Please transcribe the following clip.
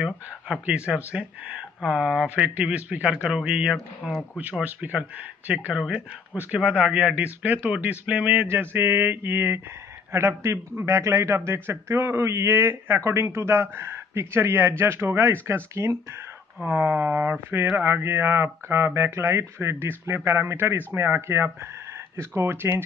हो आपके हिसाब से। फिर टीवी स्पीकर करोगे या कुछ और स्पीकर चेक करोगे। उसके बाद आ गया डिस्प्ले। तो डिस्प्ले में जैसे ये एडाप्टिव बैकलाइट आप देख सकते हो, ये according to the picture ये एडजस्ट होगा इसका स्क्रीन। और फिर आ गया आपका बैकलाइट, फिर डिस्प्ले पैरामीटर, इसमें आके आप इसको चेंज।